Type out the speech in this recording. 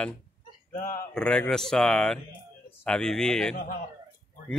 Regresar a vivir.